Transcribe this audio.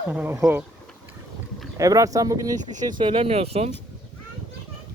Ebrar, sen bugün hiçbir şey söylemiyorsun.